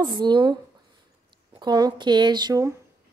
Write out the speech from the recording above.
Com queijo.